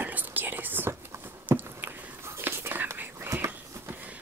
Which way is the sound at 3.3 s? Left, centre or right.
Right.